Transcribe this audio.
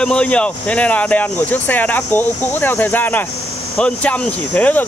Hơi nhiều, thế nên là đèn của chiếc xe đã cũ theo thời gian này, hơn trăm chỉ thế rồi.